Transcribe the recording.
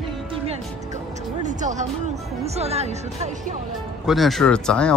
地面整个的教堂都用红色大理石，太漂亮了。关键是咱要。